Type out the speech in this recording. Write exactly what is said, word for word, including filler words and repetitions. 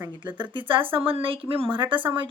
सांगितलं. तर तिचं असं म्हणणं आहे की मी मराठा समाज.